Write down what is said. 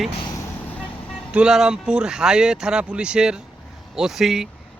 Tularampur highway থানা পুলিশের OC.